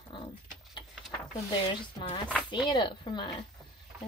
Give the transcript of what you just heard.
So there's my setup for my